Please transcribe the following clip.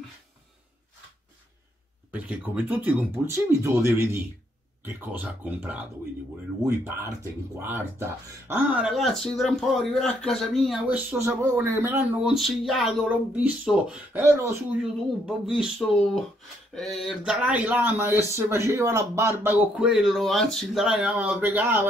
Perché come tutti i compulsivi tu devi dire che cosa ha comprato, quindi pure lui parte in quarta. Ah ragazzi, tra un po' arriverà a casa mia questo sapone, me l'hanno consigliato, l'ho visto, ero su YouTube, ho visto il Dalai Lama che si faceva la barba con quello, anzi il Dalai Lama pregava.